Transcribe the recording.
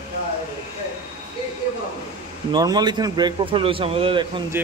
Normal এখানে break profile রয়েছে আমাদের। এখন যে